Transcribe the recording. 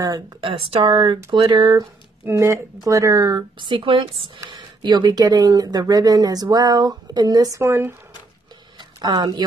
A star glitter sequins. You'll be getting the ribbon as well in this one. You'll